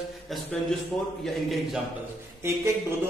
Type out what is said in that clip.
या स्पोरेंजियोस्पोर या इनके एग्जांपल्स, एक एक दो दो।